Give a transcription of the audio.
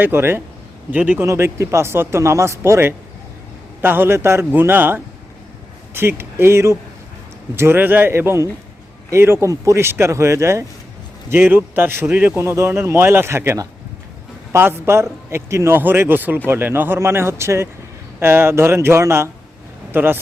করে যদি কোনো ব্যক্তি পাঁচ ওয়াক্ত নামাজ পড়ে, তাহলে তার গুনাহ ঠিক এইরূপ ঝরে যায় এবং এই রকম পরিষ্কার হয়ে যায় যেরূপ তার শরীরে কোনো ধরনের ময়লা থাকে না। পাঁচবার একটি নহরে গোসল করলে, নহর মানে হচ্ছে ধরেন ঝর্ণা, তো।